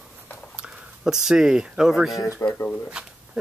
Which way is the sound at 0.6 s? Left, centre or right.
Centre.